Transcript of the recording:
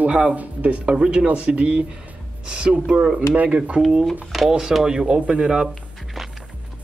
You have this original CD, super mega cool. Also, you open it up.